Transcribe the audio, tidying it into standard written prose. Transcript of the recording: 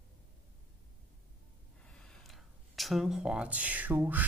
春华秋。